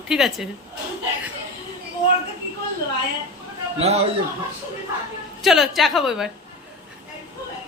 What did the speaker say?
ঠিক আছে। না, ওই যে। চলো চা খাবো এবার।